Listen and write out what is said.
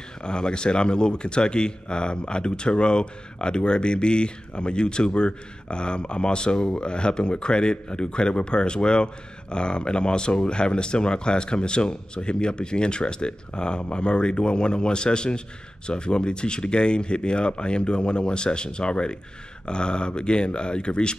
Like I said, I'm in Louisville, Kentucky. I do Turo. I do Airbnb. I'm a YouTuber. I'm also helping with credit. I do credit repair as well. And I'm also having a seminar class coming soon. So hit me up if you're interested. I'm already doing one-on-one sessions. So if you want me to teach you the game, hit me up. I am doing one-on-one sessions already. Again, you can reach